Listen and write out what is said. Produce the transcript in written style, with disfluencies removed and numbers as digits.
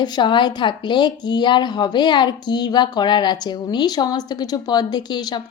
সহায় থাকলে কি আর হবে আর কি বা করার আছে, উনি সমস্ত কিছু পথ দেখিয়ে সব।